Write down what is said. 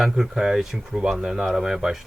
Kırkaya için kurbanlarını aramaya başlar.